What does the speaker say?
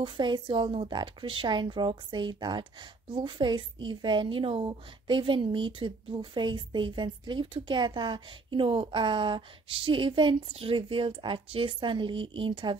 Blueface, you all know that Chrisean Rock said that Blueface even, you know, they even meet with Blueface, they even sleep together. You know, she even revealed at Jason Lee interview.